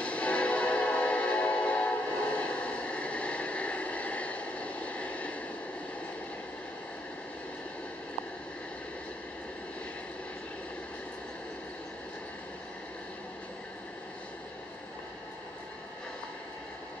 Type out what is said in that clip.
(no speech)